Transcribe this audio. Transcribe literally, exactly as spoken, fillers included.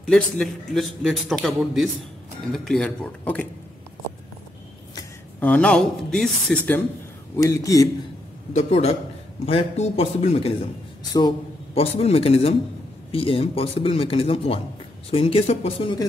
Let's let let's let's talk about this in the clear board. Okay. Uh, now this system will give the product via two possible mechanism. So possible mechanism P M, possible mechanism one. So in case of possible mechanism